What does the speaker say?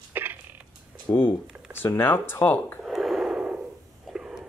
Ooh, so now talk.